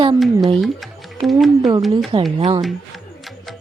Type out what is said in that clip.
தம்மைப் பூண்டொழுகலான்.